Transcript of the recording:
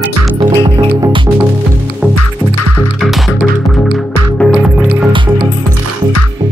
(no speech)